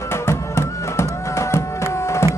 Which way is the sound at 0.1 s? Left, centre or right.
Left.